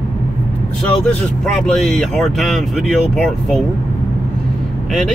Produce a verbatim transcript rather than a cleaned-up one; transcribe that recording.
So this is probably Hard Times video part four. And